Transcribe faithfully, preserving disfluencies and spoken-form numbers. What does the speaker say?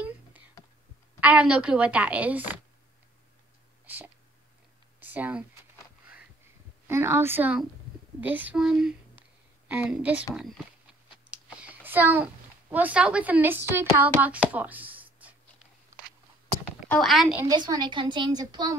I have no clue what that is. So, and also this one and this one. So we'll start with the mystery power box first. Oh, and in this one it contains a promo.